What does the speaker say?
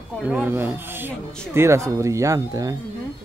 Tira su brillante, ¿eh?